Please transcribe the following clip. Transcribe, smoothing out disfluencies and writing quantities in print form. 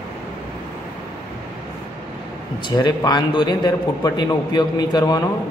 જ્યારે પાન દોરીએ ત્યારે ફૂટપટ્ટીનો ઉપયોગ નહીં કરવાનો.